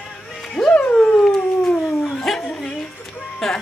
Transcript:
Woo!